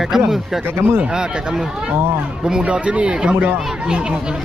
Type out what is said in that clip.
กะกับมือ แกะกับมือ แกะกับมือ อ๋อ Pemuda ที่นี่ Pemuda.